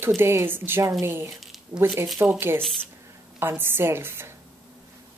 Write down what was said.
Today's journey with a focus on self.